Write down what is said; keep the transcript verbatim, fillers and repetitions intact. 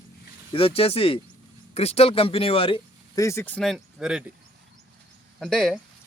ఇది వచ్చేసి crystal company వారి three six nine variety. అంటే.